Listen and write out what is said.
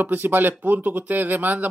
Los principales puntos que ustedes demandan?